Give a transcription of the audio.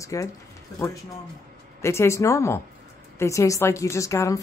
Good. They taste normal. They taste normal. They taste like you just got them.